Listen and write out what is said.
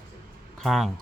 ข้าง